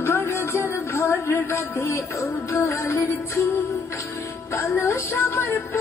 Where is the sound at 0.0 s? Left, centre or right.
Left.